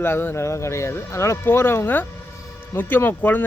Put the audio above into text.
இல்லாத நிலம் கிடையாது. அதனால் போகிறவங்க முக்கியமாக குழந்தை.